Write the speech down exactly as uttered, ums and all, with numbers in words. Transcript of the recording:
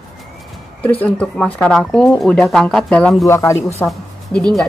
Terus untuk maskara aku udah keangkat dalam dua kali usap, jadi nggak.